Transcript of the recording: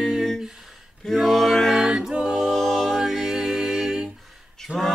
Pure and holy.